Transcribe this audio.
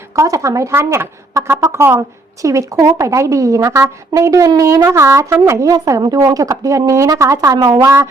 ก็จะทำให้ท่านเนี่ยประคับประคองชีวิตคู่ไปได้ดีนะคะ ในเดือนนี้นะคะ ท่านไหนที่จะเสริมดวงเกี่ยวกับเดือนนี้นะคะ อาจารย์มองว่า